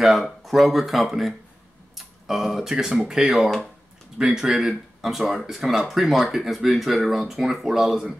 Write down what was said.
Have Kroger Company, ticker symbol KR. It's being traded, I'm sorry, it's coming out pre-market and it's being traded around $24.